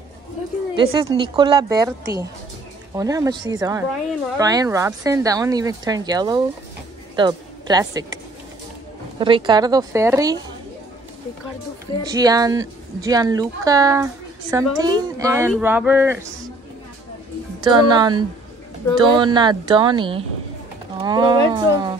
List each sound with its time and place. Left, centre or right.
0.7 s a woman's voice: centre
9.2 s speech: centre
12.1 s speech: centre
17.6 s speech: centre